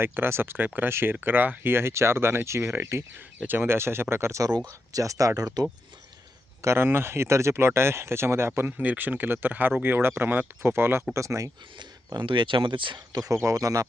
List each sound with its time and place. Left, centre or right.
0.0 s speech: right
6.6 s speech: right
11.8 s speech: right
13.3 s speech: right